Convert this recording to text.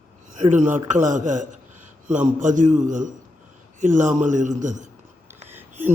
நெடு நாட்களாக நம் பதிவுகள் இல்லாமல் இருந்தது.